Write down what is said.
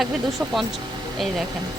থাকবে 250। এই দেখেন।